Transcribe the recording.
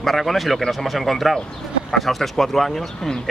Barracones, y lo que nos hemos encontrado pasados 3-4 años.